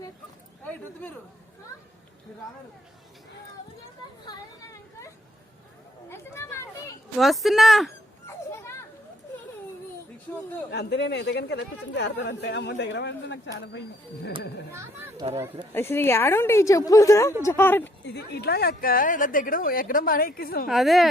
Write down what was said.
వస్తున్నా. అంతే, నేను అయితే కనుక ఇలా కూర్చొని చేస్తాను అంతే. అమ్మ దగ్గర అంటే నాకు చాలా భయం. అసలు ఏడుంటే ఈ చెప్పులతో జార. ఇది ఇట్లా అక్క, ఇలా దగ్గర ఎక్కడం బాగానే ఎక్కేసాం. అదే.